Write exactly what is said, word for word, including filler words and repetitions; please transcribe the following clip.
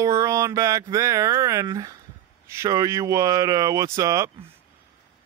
We're on back there and show you what uh, what's up.